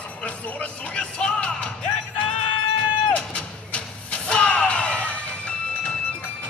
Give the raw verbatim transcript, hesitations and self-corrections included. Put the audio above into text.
それそれそげさ。